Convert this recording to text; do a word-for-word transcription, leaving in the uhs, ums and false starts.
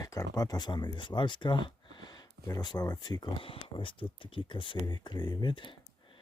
Карпата саме Зіславська, Ярослава Ціко. Ось тут такий красивий краєвид.